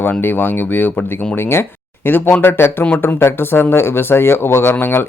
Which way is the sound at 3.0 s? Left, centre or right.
Left.